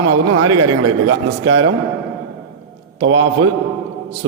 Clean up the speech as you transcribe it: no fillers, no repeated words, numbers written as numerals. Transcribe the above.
നാല് കാര്യങ്ങൾ എഴുതുക: നിസ്കാരം, തവാഫ്,